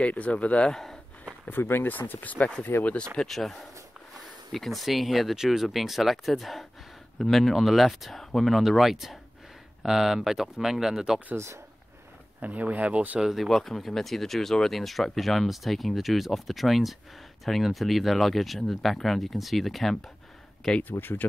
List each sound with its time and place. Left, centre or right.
0.0 s speech: left
0.7 s speech: centre
1.5 s speech: left
3.2 s speech: centre
11.3 s speech: right
12.4 s speech: right
13.2 s speech: centre
21.0 s speech: left